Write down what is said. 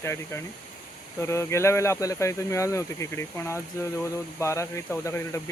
त्या ठिकाणी. तर गेल्या वेळेला आपल्याला काही तर मिळाले नव्हते खेकडे, पण आज जवळजवळ 12 काही 14 काही डबे.